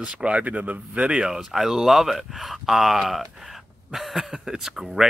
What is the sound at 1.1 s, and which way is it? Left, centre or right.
Speech, right.